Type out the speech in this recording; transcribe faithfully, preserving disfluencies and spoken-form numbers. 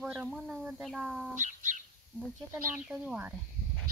Vă rămân de la buchetele anterioare.